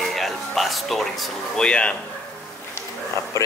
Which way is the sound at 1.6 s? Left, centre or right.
Centre.